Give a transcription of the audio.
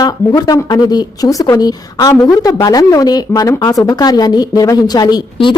ముహూర్తం అనేది చూసుకొని ఆ ముహూర్త బలంలోనే మనం ఆ శుభకార్యాన్ని నిర్వహించాలి. ఇది.